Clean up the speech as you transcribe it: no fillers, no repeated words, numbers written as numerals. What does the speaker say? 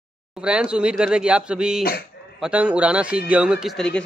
Friends, उम्मीद करते हैं कि आप सभी पतंग उड़ाना सीख गए होंगे किस तरीके से।